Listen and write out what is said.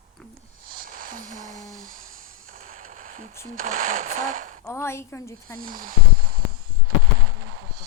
Şimdi kim patlatsak? Aa, ilk önce kendimizi patlatalım. Sonra bunu patlatalım.